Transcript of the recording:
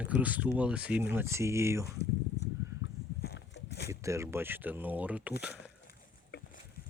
Користувалися іменно цією. І теж, бачите, нори тут.